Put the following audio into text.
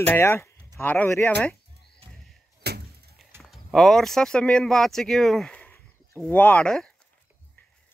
ढया हारा हो रिया भाई। और सबसे मेन बात है कि वाड़।